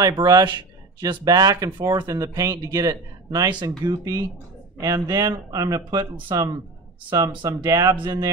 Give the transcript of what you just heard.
My brush just back and forth in the paint to get it nice and goopy, and then I'm going to put some dabs in there.